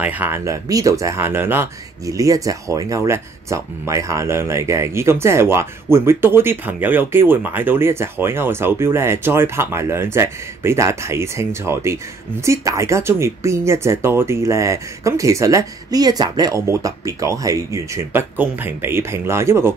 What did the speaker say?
係限量，Mido 就係限量啦，而呢一隻海鷗呢，就唔係限量嚟嘅。咦，咁即係話會唔會多啲朋友有機會買到呢一隻海鷗嘅手錶呢？再拍埋兩隻俾大家睇清楚啲，唔知大家中意邊一隻多啲呢？咁其實咧呢一集呢，我冇特別講係完全不公平比拼啦，因為個